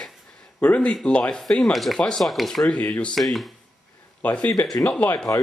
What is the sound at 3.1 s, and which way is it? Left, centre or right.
Speech, centre.